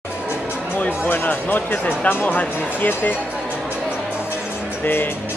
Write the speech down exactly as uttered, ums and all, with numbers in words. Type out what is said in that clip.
Muy buenas noches, estamos al diecisiete de